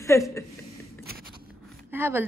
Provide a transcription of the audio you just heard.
I have a